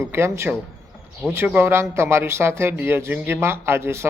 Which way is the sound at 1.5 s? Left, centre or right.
Right.